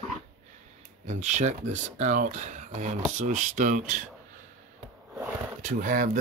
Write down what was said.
And check this out. I am so stoked to have